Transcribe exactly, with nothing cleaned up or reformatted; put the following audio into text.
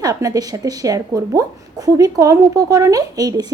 আপনাদের সাথে শেয়ার করব। খুবই কম উপকরণে এই রেসিপি।